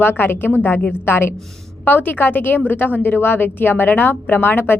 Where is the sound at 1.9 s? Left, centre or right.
Left.